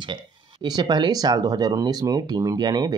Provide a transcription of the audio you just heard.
है। इससे पहले साल 2019 में टीम इंडिया ने।